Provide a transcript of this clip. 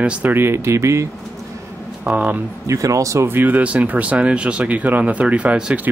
Minus 38 dB. You can also view this in percentage just like you could on the 3560